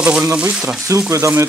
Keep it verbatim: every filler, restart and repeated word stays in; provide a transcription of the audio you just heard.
Довольно быстро. Ссылку я дам на